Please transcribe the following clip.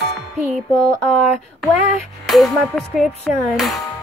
People are, where is my prescription?